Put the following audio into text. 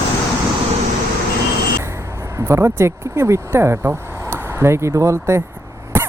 ഇവരുടെ ചെക്കിങ് വിറ്റാ കേട്ടോ. ലൈക്ക് ഇതുപോലത്തെ.